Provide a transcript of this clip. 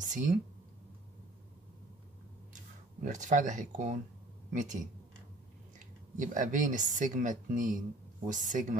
50، والارتفاع ده هيكون 200. يبقى بين السيجما 2 والسيجما.